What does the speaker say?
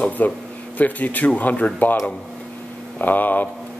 Of the 5200 bottom.